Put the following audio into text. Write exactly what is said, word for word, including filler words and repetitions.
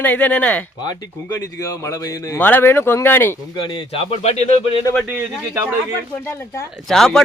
இது என்னென்ன? பாட்டி குங்காணிச்சுக்கோ, மழை பெய்யுன்னு. மழை பெய்யணும் கொங்காணி. கொங்காணி சாப்பாடு. பாட்டி என்ன என்ன பாட்டி இதுக்கு சாப்பிடுறதுக்கு? சாப்பாடு.